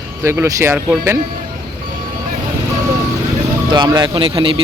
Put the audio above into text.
তো এগুলো শেয়ার করবেন। তো আমরা এখন এখানেই।